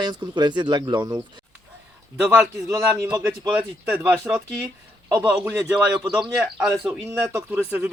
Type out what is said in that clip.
Konkurencję dla glonów. Do walki z glonami mogę Ci polecić te dwa środki. Oba ogólnie działają podobnie, ale są inne. To, który sobie